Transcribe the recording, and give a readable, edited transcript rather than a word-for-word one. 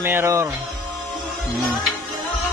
Mirror.